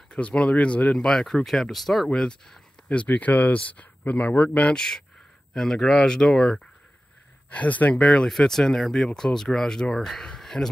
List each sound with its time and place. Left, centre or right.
0.1 s speech: left
0.9 s speech: centre
2.1 s speech: centre
3.1 s speech: left
4.7 s speech: centre
7.5 s speech: left
7.9 s speech: centre